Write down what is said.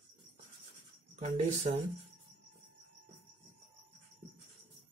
Condition.